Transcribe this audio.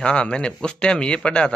हाँ, मैंने उस टाइम ये पढ़ा था।